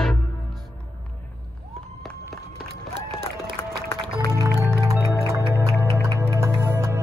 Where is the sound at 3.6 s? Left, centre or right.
Left.